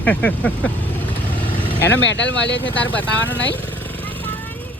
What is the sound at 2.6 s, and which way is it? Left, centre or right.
Speech, centre.